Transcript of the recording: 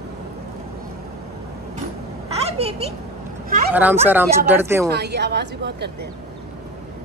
Hi baby, आराम से, आराम से, डरते हैं वो। हाँ, ये आवाज भी बहुत करते हैं।